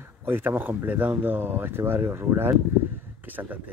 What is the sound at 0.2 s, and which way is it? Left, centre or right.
Speech, right.